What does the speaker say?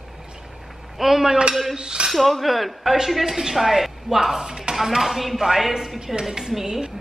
Oh my god, that is so good. I wish you guys could try it. Wow. I'm not being biased because it's me.